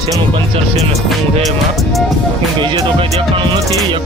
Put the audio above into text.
શેનું પંચર છે ને શું છે એમાં, કેમ કે હજી તો કંઈ દેખાણું નથી. એક.